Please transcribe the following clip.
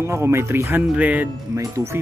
Ako may 300, may 250.